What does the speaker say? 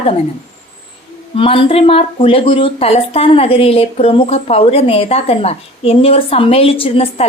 ആഗമനം. മന്ത്രിമാർ, കുലഗുരു, തലസ്ഥാന നഗരിയിലെ പ്രമുഖ പൗര നേതാക്കന്മാർ എന്നിവർ സമ്മേളിച്ചിരുന്ന സ്ഥലം.